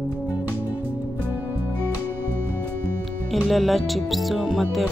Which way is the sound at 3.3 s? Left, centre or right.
Centre.